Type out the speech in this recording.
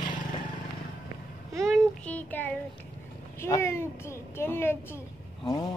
ହଁ।